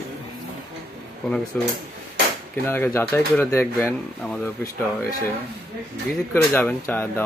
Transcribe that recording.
কোনো কিছু কেনার আগে যাচাই করে দেখবেন, আমাদের অফিসটা এসে ভিজিট করে যাবেন, চায়ের দাওয়াত।